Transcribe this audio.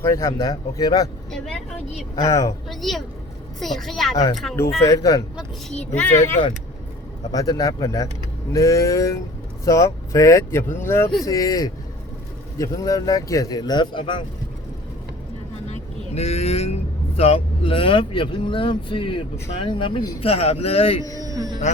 ค่อยทำนะ โอเคป่ะ เดี๋ยวแม่เอาหยิบ อ้าว มาหยิบเศษขยะ อ่ะ จากถัง ดูเฟซก่อน มาฉีดดู หน้า เฟซก่อนป๊าป๊าจะนับก่อนนะหนึ่งสองเฟซอย่าเพิ่งเริ่มสิอย่าเพิ่งเริ่มน่าเกลียดสิเลิฟเอาบ้าง อย่าทำน่าเกลียด หนึ่งสองเลิฟอย่าเพิ่งเริ่มสิป๊าป๊ายังนับไม่ถึงสามเลย